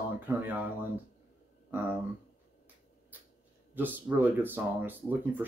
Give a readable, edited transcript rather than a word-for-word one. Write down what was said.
On Coney Island. Just really good songs. Looking for